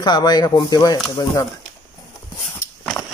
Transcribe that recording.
ค้าใหม่ครับผม ซื้อมาให้เบิ่งครับ